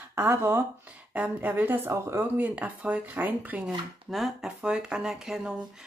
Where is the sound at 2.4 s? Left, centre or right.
Right.